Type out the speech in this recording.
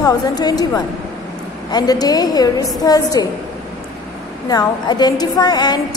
2021, and the day here is Thursday. Now identify and